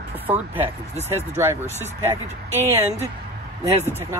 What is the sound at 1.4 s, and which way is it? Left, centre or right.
Speech, centre.